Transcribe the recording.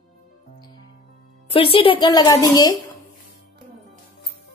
फिर से ढक्कन लगा देंगे।